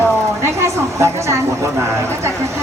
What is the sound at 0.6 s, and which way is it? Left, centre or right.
Speech, right.